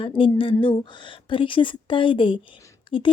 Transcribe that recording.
ನಿನ್ನನ್ನು ಪರೀಕ್ಷಿಸುತ್ತಾ ಇದೆ. ಇದೇ.